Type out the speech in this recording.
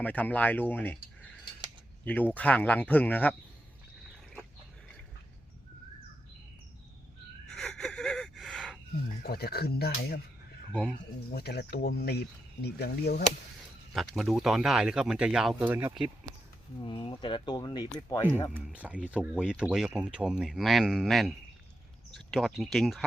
ไม่ทำลายรูนี่ อีรูข้างรังผึ้งนะครับ กว่าจะขึ้นได้ครับ ครับผม โอ้ยแต่ละตัวมันหนีบหนีบอย่างเดียวครับ ตัดมาดูตอนได้เลยครับ มันจะยาวเกินครับคลิป แต่ละตัวมันหนีบไม่ปล่อยเลยครับ ใสสวยสวยครับผมชมนี่แน่นแน่น สุดยอดจริงๆครับ